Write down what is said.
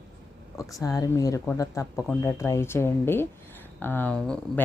ఒకసారి మీరు కూడా తప్పకుండా ట్రై చేయండి.